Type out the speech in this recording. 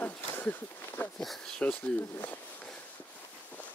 Счастливы будьте.